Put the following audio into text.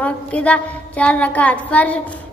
मुअक्कदा, 4 रकात फ़र्ज़।